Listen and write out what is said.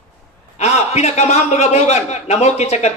Pinakamambeg a baugan na maukit sa